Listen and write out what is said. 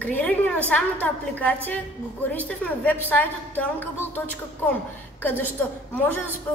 Креирање на самата апликација го користевме веб-сајтот thunkable.com, каде што може да